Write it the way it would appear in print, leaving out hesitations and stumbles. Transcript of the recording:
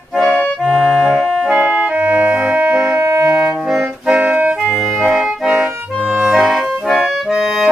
(no speech)